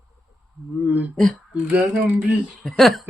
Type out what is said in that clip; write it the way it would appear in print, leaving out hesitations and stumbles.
Zarąbiste.